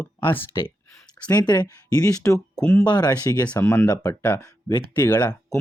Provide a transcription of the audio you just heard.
ಅಷ್ಟೇ. ಸ್ನೇಹಿತರೆ, ಇದಿಷ್ಟು ಕುಂಭ ರಾಶಿಗೆ ಸಂಬಂಧಪಟ್ಟ ವ್ಯಕ್ತಿಗಳ.